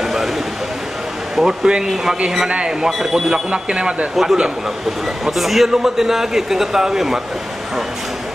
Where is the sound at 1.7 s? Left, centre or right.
Centre.